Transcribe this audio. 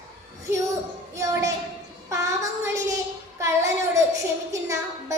ഹ്യൂയോടെ പാവങ്ങളിലെ കള്ളനോട് ക്ഷമിക്കുന്ന.